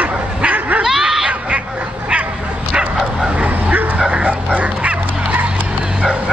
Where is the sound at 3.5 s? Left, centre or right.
Right.